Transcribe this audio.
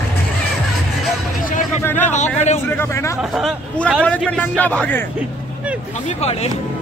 का पहना, दूसरे का पहना, पूरा कॉलेज में नंगा भागे। हम ही फाड़े।